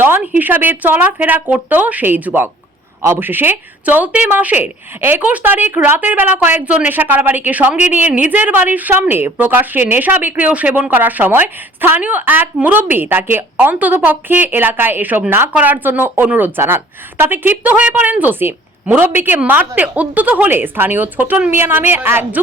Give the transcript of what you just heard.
ডন হিসাবে চলাফেরা করত সেই যুবক। অবশেষে চলতি মাসের 21 তারিখ রাতের বেলা কয়েকজন নেশা কারবারিকে সঙ্গে নিয়ে নিজের বাড়ির সামনে প্রকাশ্যে নেশা বিক্রি ও সেবন করার সময় স্থানীয় এক মুরব্বী তাকে অন্ততপক্ষে এলাকায় এসব না করার জন্য অনুরোধ জানান। তাতে ক্ষিপ্ত হয়ে পড়েন জসিম। মুরব্বীকে মারতে উদ্যত হলে স্থানীয় ছোটন মিয়া নামে এক